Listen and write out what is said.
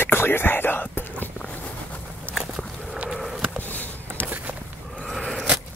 To clear that up.